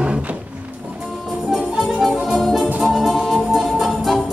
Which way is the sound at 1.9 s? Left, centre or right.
Centre.